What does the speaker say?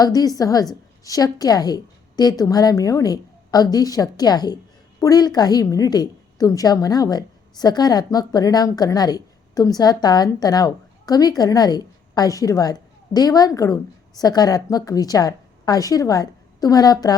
अगदी सहज शक्य आहे. ते तुम्हाला मिळवणे अगदी शक्य आहे. पुढील काही मिनिटे तुमच्या मनावर सकारात्मक परिणाम करणारे, तुमचा ताण तणाव कमी करणारे आशीर्वाद, देवांकडून सकारात्मक विचार, आशीर्वाद तुम्हाला प्राप्त.